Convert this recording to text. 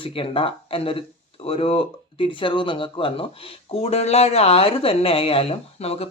വിശ്വസിക്കണ്ട എന്നൊരു തിരിച്ചറിവ് നിങ്ങൾക്ക് വന്നു. കൂടെയുള്ള ആര് തന്നെ ആയാലും നമുക്ക്.